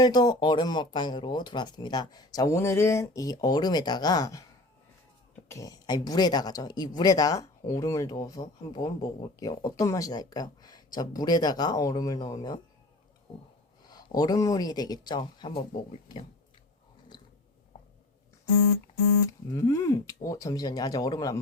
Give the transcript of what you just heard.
오늘도 얼음 먹방으로 돌아왔습니다. 자, 오늘은 이 얼음에다가 이렇게, 아니 물에다가죠. 이 물에다가 얼음을 넣어서 한번 먹어볼게요. 어떤 맛이 날까요? 자, 물에다가 얼음을 넣으면 얼음물이 되겠죠? 한번 먹어볼게요. 오, 잠시만요. 아직 얼음을 안